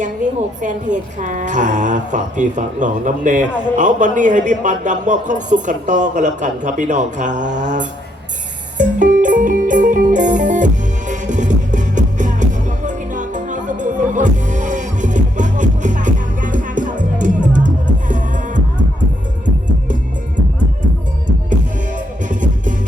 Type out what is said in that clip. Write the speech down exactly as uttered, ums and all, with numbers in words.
ยงวิหกแฟนเพจค่ะ ค่ะฝากพี่ฝากน้องน้ำแน่ เอาบันนี้ให้พี่ปานดำมอบความสุขกันต่อกันแล้วกันครับพี่น้องครับ ขอบคุณพี่น้องของเราสุขุสุขคน ขอบคุณปากดำยางค่ะเขาเลยขอบคุณค่ะ